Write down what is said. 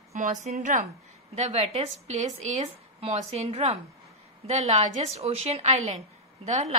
Mawsynram. The wettest place is Mawsynram. The largest ocean island. The